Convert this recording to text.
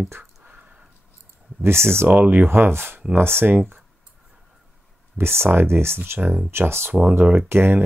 This is all you have, nothing beside this. Just wander again.